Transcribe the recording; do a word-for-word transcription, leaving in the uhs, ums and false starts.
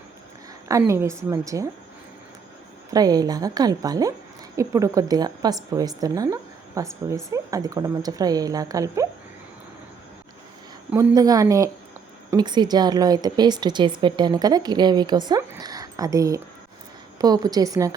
అన్నీ వేసి మంచిగా ఫ్రై అయ్యేలాగా కలపాలి. ఇప్పుడు కొద్దిగా పసుపు వేస్తున్నాను. పసుపు వేసి అది కూడా మంచిగా ఫ్రై అయ్యేలాగా కలిపి, ముందుగానే మిక్సీ జార్లో అయితే పేస్ట్ చేసి పెట్టాను కదా గ్రేవీ కోసం, అది పోపు చేసిన.